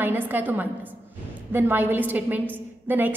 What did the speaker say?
Minus का है तो minus, then Y वाली statements, then x.